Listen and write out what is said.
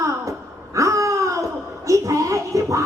วอ้าวอีแผลอีที่ผา